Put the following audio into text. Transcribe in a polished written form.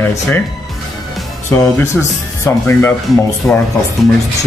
AC. So this is something that most of our customers